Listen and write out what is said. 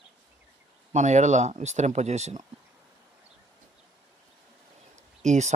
మన ఎడల విస్తరింపజేసెను. ఈ.